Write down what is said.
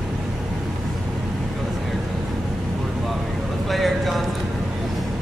Go listen to Eric Johnson. Let's play Eric Johnson.